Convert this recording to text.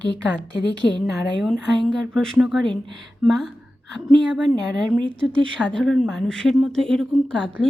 কাঁদতে দেখে নারায়ণ আয়েঙ্গার প্রশ্ন করেন, মা, আপনি আবার ন্যাড়ার মৃত্যুতে সাধারণ মানুষের মতো এরকম কাঁদলেন?